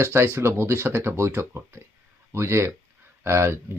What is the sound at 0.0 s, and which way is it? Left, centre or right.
Speech, right.